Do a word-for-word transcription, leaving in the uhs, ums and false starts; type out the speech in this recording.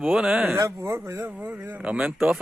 Boa, né? Coisa boa, coisa boa, coisa boa. Aumentou a